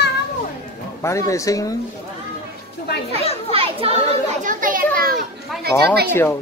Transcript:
Ba đi vệ sinh. Phải cho tiền vào. Có chiều.